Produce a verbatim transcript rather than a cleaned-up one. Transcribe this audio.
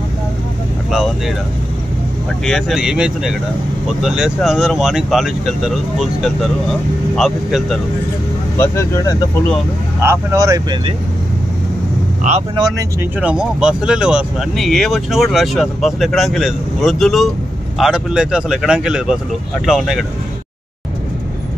అట్లా ఉంది ఇక్కడ. టీఎస్ఏ ఏమవుతున్నాయి ఇక్కడ? పొద్దున్న లేస్తే అందరూ మార్నింగ్ కాలేజ్కి వెళ్తారు, స్కూల్స్కి వెళ్తారు, ఆఫీస్కి వెళ్తారు. బస్సెస్ చూడండి ఎంత ఫుల్గా ఉంది. Half an hour అయిపోయింది. Half an hour నుంచి నించున్నాము, బస్సులే లేవు అసలు. అన్నీ ఏ వచ్చినా కూడా రష్, అసలు బస్సులు ఎక్కడానికి లేదు. వృద్ధులు, ఆడపిల్లలు అయితే అసలు ఎక్కడానికి లేదు బస్సులు, అట్లా ఉన్నాయి ఇక్కడ.